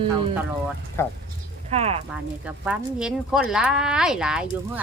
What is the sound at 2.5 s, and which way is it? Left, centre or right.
Speech, centre.